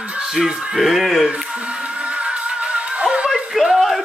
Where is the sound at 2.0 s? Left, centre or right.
Right.